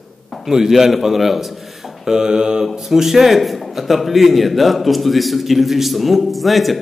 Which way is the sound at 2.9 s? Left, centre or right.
Centre.